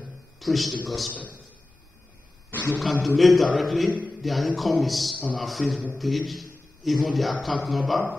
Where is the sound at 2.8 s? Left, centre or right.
Centre.